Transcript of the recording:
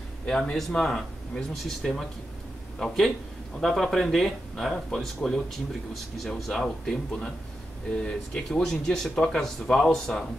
É o mesmo sistema aqui, tá ok? Então dá para aprender, né? Pode escolher o timbre que você quiser usar, o tempo, né? Que é que hoje em dia você toca as valsa um